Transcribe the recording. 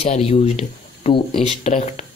Are used to instruct.